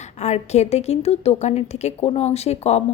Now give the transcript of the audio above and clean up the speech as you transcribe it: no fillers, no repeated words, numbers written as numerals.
আর খেতে কিন্তু দোকানের থেকে কোনো অংশেই কম।